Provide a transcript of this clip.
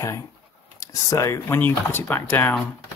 Okay, so when you put it back down,